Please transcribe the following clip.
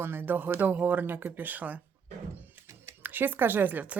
Вони договорняки пішли. Шістка жезлів. Це